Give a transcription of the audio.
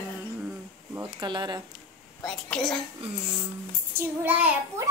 बहुत कलर है। चूड़ा है पूरा।